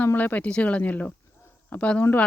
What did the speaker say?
നമ്മളെ പറ്റിച്ച് കളഞ്ഞല്ലോ. അപ്പോൾ അതുകൊണ്ട്.